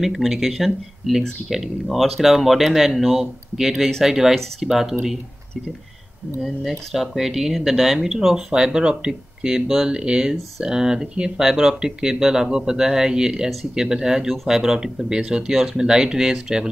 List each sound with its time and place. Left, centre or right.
0.0 s speech: centre
6.4 s speech: centre
8.5 s speech: centre